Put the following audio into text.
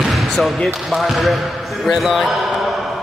So get behind the red line.